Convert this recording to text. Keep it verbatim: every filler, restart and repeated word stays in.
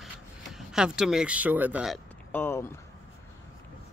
Have to make sure that um.